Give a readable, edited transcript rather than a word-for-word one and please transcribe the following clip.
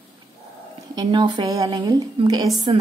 N of A അല്ലെങ്കിൽ നമുക്ക് S.